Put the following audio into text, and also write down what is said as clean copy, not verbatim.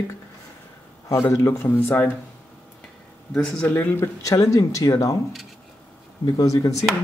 How does it look from inside? This is a little bit challenging tear down because you can see.